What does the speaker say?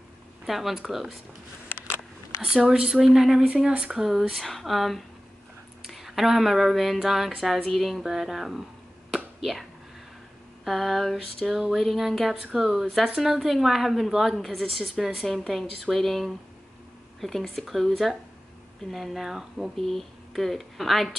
That one's closed. So we're just waiting on everything else to close. I don't have my rubber bands on because I was eating, but yeah. We're still waiting on Gap to close. That's another thing why I haven't been vlogging, because it's just been the same thing, just waiting for things to close up, and then now we'll be good. I